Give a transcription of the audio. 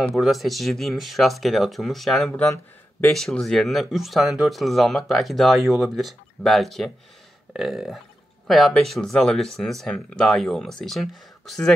Ama burada seçici değilmiş, rastgele atıyormuş. Yani buradan 5 yıldız yerine 3 tane 4 yıldız almak belki daha iyi olabilir. Belki. Veya 5 yıldız alabilirsiniz hem daha iyi olması için. Bu size.